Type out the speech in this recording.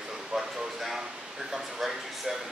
So the butt goes down. Here comes the right 2-7.